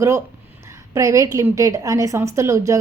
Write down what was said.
Agro private limited అనే సంస్థల్లో ఉద్యోగాలు.